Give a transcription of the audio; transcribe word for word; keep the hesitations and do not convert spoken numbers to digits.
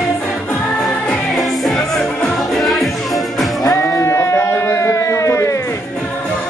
Ai, ok,